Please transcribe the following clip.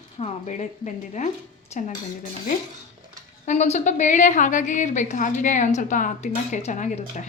ಹಾಂ, ಬೇಳೆ ಬೆಂದಿದೆ, ಚೆನ್ನಾಗಿ ಬೆಂದಿದೆ ನೋಡಿ. ನನಗೊಂದು ಸ್ವಲ್ಪ ಬೇಳೆ ಹಾಗಾಗಿ ಇರಬೇಕು, ಹಾಗೆ ಒಂದು ಸ್ವಲ್ಪ ತಿನ್ನೋಕ್ಕೆ ಚೆನ್ನಾಗಿರುತ್ತೆ.